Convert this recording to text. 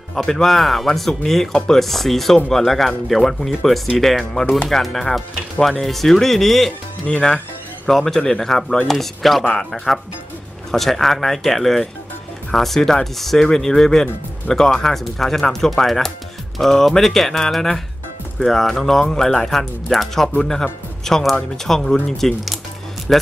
เอาเป็นว่าวันศุกร์นี้ขอเปิดสีส้มก่อนแล้วกัน เดี๋ยววันพรุ่งนี้เปิดสีแดงมาลุ้นกันนะครับ ว่าในซีรีส์นี้นี่นะพร้อมมันจะเลทนะครับ129 บาทนะครับ ขอใช้อาร์คไนท์แกะเลย หาซื้อได้ที่7-Eleven แล้วก็ห้างสรรพสินค้าชั้นนำทั่วไปนะ ไม่ได้แกะนานแล้วนะ เผื่อน้องๆหลายๆท่านอยากชอบลุ้นนะครับ ช่องเรานี่เป็นช่องลุ้นจริงๆ และ